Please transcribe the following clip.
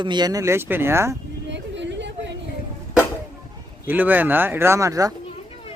మీ అన్నీ లేచిపోయినాయా? ఇల్లు పోయిందా? ఇటు రామా, రా.